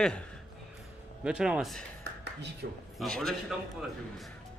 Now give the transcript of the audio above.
몇 초 남았어요? 20초. 아, 원래 쉬던 것보다 지금.